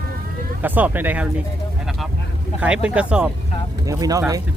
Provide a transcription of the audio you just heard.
กระสอบในใดครับนี่ นะครับ ขายเป็นกระสอบเดี๋ยวพี่น้องเลย